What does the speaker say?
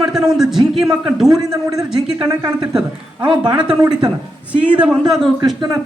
ಮಾಡ್ತಾನೆ, ಒಂದು ಜಿಂಕಿ ಮಕ್ಕಳು ದೂರಿಂದ ನೋಡಿದ್ರೆ ಜಿಂಕಿ ಕಣ್ಣ ಕಾಣ್ತಿರ್ತದ. ಅವ ಬಾಣ ನೋಡಿತಾನ, ಸೀದಾ ಬಂದು ಅದು ಕೃಷ್ಣನ.